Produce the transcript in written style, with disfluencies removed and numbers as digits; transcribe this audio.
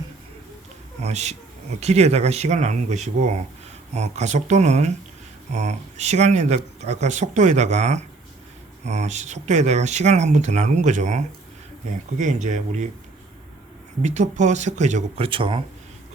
길이에다가 시간을 나눈 것이고 가속도는 시간에다 아까 속도에다가 시간을 한 번 더 나눈 거죠. 예, 그게 이제 우리 미터 per sec의 제곱, 그렇죠.